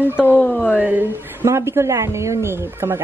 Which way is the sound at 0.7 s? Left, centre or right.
Centre.